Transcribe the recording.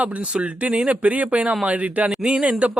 அப்படின்னு சொல்லிட்டு நீ என்ன பெரிய பையனா மாறிட்டா, நீ என்ன இந்த